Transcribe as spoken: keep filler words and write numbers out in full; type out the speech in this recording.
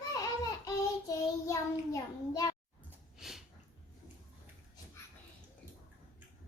M A J yum yum yum.